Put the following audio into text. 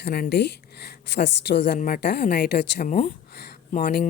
అండి. ఫస్ట్ రోజు అనమాట, నైట్ వచ్చాము. మార్నింగ్.